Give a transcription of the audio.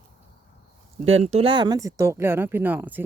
เดือนตุลามันสิตกแล้วเนาะพี่น้องสิ